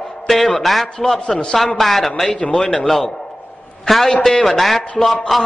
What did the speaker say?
ទេវតាធ្លាប់សន្សំបារមីជាមួយនឹងលោក ហើយទេវតាធ្លាប់អស់។